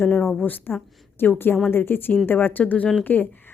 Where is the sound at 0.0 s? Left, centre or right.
Left.